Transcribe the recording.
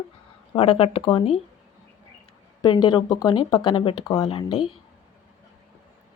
వడకట్టుకొని పిండి రుబ్బుకొని పక్కన పెట్టుకోవాలండి.